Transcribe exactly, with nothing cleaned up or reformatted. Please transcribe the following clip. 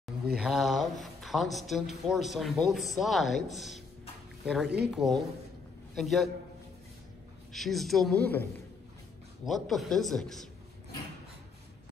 We have constant force on both sides that are equal, and yet she's still moving. What the physics?